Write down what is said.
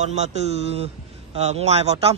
Còn mà từ ngoài vào trong.